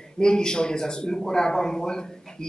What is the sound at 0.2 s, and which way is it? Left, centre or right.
A man's voice, centre.